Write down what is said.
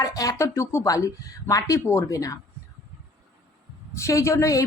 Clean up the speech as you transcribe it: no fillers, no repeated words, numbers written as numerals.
এতটুকু বালি মাটি পড়বে না। সেই জন্য এই।